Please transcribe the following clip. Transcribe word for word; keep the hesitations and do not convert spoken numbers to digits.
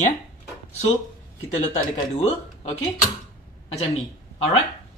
Ya. So, kita letak dekat dua. Okay. Macam ni. Alright.